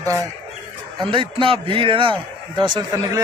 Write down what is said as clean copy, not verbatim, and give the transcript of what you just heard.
है। अंदर इतना भीड़ है ना दर्शन करने के लिए।